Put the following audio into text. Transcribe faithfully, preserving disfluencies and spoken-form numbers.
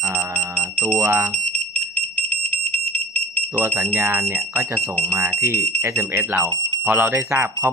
ตัว ตัวสัญญาณเนี่ยก็จะส่งมาที่ เอส เอ็ม เอส เรา พอเราได้ทราบข้อ